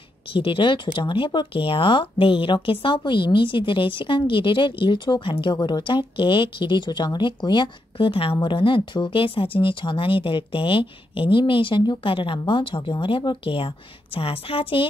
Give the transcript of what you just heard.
길이를 조정을 해볼게요. 네, 이렇게 서브 이미지들의 시간 길이를 1초 간격으로 짧게 길이 조정을 했고요. 그 다음으로는 두 개 사진이 전환이 될 때 애니메이션 효과를 한번 적용을 해볼게요. 자, 사진.